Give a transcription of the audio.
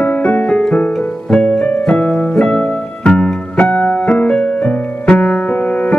(no speech)